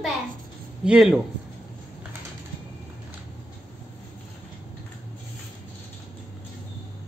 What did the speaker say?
Yellow.